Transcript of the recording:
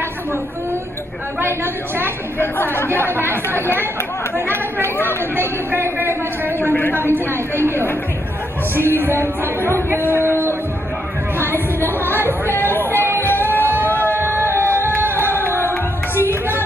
Have some more food. Write another check if you haven't maxed out yet. But have a great time, and thank you very, very much for everyone for coming tonight. Thank you. She's on top of the world, hottest of the hottest girls say oh. She's got.